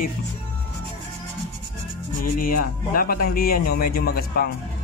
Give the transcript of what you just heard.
Nililiha. Dapat ang liya nyo medyo magaspang.